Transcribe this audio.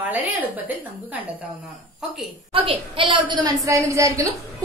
വളരെ എളുപ്പത്തിൽ നമുക്ക് കണ്ടെത്താവുന്നതാണ്. ഓക്കെ, എല്ലാവർക്കും ഇത് മനസ്സിലായെന്ന് വിചാരിക്കുന്നു.